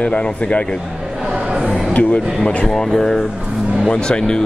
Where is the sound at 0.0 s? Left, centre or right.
Left.